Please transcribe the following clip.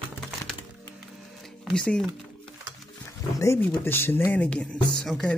You see, they be with the shenanigans, okay?